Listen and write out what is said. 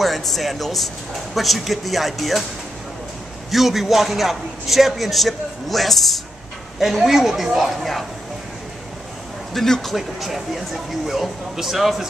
Wearing sandals, but you get the idea. You will be walking out championship-less, and we will be walking out the new clique of champions, if you will. The South is